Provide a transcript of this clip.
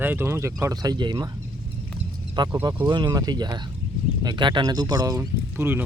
થાય તો શું છે, ખડ થઈ જાય એમાં, પાકું પાકું હોય ને એમાં થઈ જાય. ઘાટાને તો ઉપાડવા પૂરું.